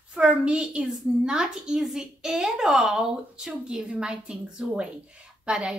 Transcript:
For me, it's not easy at all to give my things away, but I